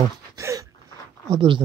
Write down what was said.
Others.